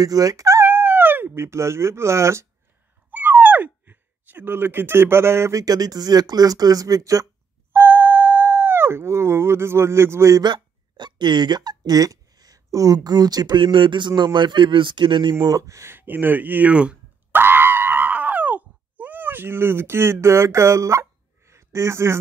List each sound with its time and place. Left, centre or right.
0.0 s speech: right
0.7 s speech: right
3.1 s sigh: right
5.6 s speech: right
7.7 s a sound: right
10.4 s speech: right
14.0 s speech: right
15.4 s speech: right
15.9 s speech: right
16.7 s speech: centre
17.3 s screaming: right